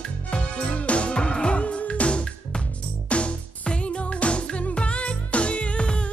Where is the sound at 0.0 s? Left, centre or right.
Left.